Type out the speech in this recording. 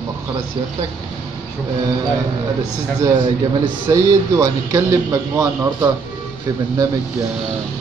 مؤخرة سيادتك. الأستاذ جمال السيد، وهنتكلم مجموعة النهاردة في برنامج.